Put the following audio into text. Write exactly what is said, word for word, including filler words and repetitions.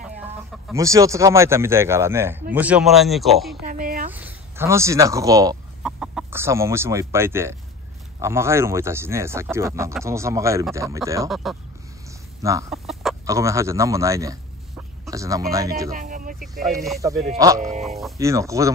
虫を捕まえたみたいからね、虫をもらいに行こう。楽しいな、ここ。草も虫もいっぱいいて。アマガエルもいたしね、さっきはなんかトノサマガエルみたいなのもいたよ。なあ。あ、ごめん、はるちゃん、なんもないねん。はるちゃん、なんもないねんけど。はい、虫食べる人。あ、いいの、ここで。